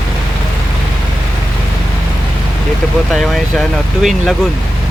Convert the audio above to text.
Dito po tayo ngayon sa Twin Lagoon.